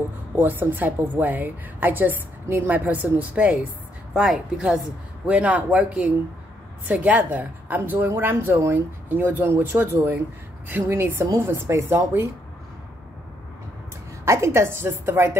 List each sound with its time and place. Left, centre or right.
0.4 s speech: right
4.1 s a woman's voice: centre; by 12.3 s right
14.2 s a woman's voice: right